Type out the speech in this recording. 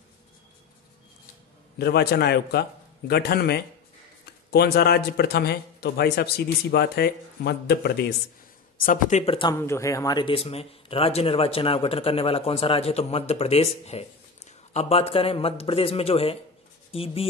निर्वाचन आयोग का गठन में कौन सा राज्य प्रथम है? तो भाई साहब सीधी सी बात है, मध्य प्रदेश। सबसे प्रथम जो है हमारे देश में राज्य निर्वाचन आयोग गठन करने वाला कौन सा राज्य है? तो मध्य प्रदेश है। अब बात करें मध्य प्रदेश में जो है EB।